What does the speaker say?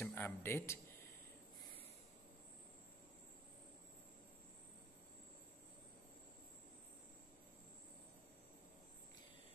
Update.